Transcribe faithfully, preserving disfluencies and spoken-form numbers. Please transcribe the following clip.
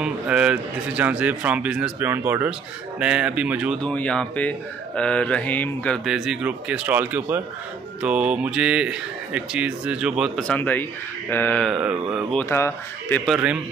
This is Jahanzeb from Business Beyond Borders। मैं अभी मौजूद हूँ यहाँ पे रहीम गर्देज़ी ग्रुप के स्टॉल के ऊपर। तो मुझे एक चीज़ जो बहुत पसंद आई, वो था पेपर रिम।